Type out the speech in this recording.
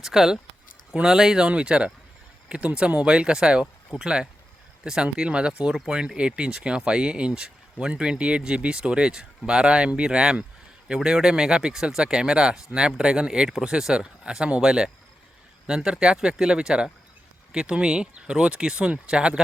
आजकाल कुणालाही जाऊन विचारा की तुमचा मोबाईल कसा आहे हो, कुठला आहे, ते सांगतील माझा 4.8 इंच किंवा 5 inch, 128 GB storage, 12 MB RAM, एवढे एवढे मेगापिक्सलचा camera, Snapdragon 8 processor असा मोबाईल आहे. नंतर त्याच व्यक्तीला विचारा की तुम्ही रोज किसून चहात.